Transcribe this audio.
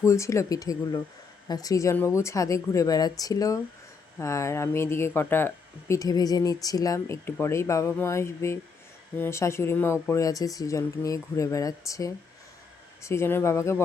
ফুলছিল পিঠেগুলো। আর সৃজনবাবু ছাদে ঘুরে বেড়াচ্ছিল, আর আমি এদিকে কটা পিঠে ভেজে নিচ্ছিলাম। একটু পরেই বাবা মা আসবে। শাশুড়ি মা ওপরে আছে, সৃজনকে নিয়ে ঘুরে বেড়াচ্ছে। সৃজনের বাবাকে।